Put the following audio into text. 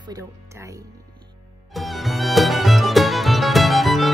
If we don't die.